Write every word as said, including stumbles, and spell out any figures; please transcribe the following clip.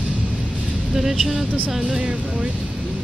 Diretso na to sa ano, airport.